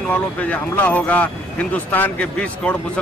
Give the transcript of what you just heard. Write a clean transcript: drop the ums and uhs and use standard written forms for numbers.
वालों पे जो हमला होगा, हिंदुस्तान के 20 करोड़।